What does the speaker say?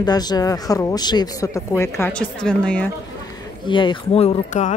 Даже хорошие, все такое качественные. Я их мою руками.